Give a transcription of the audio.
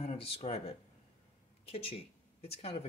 How to describe it? Kitschy. It's kind of a